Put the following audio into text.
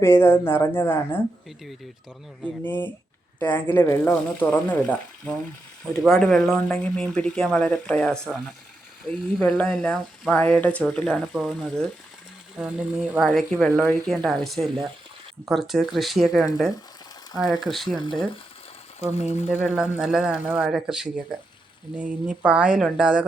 പെയ്ത് അത് നിറഞ്ഞതാണ്. ഇനി ടാങ്കിലെ വെള്ളം ഒന്ന് തുറന്ന് വിടാം. അപ്പം ഒരുപാട് വെള്ളമുണ്ടെങ്കിൽ മീൻ പിടിക്കാൻ വളരെ പ്രയാസമാണ്. അപ്പോൾ ഈ വെള്ളമെല്ലാം വാഴയുടെ ചുവട്ടിലാണ് പോകുന്നത്. അതുകൊണ്ട് ഇനി വാഴയ്ക്ക് വെള്ളമൊഴിക്കേണ്ട ആവശ്യമില്ല. കുറച്ച് കൃഷിയൊക്കെ ഉണ്ട്, വാഴ കൃഷിയുണ്ട്. അപ്പോൾ മീനിന്റെ വെള്ളം നല്ലതാണ് വാഴ കൃഷിക്കൊക്കെ. പിന്നെ ഇനി പായലുണ്ട്, അതൊക്കെ.